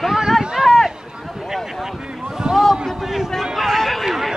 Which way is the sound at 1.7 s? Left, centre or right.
Centre.